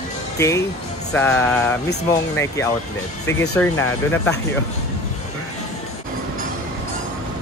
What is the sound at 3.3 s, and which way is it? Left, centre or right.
Speech, centre.